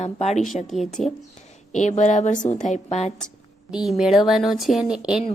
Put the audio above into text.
આમ પાડી શકીએ છીએ. એ બરાબર શું થાય? 5. ડી મેળવવાનો છે અને એન.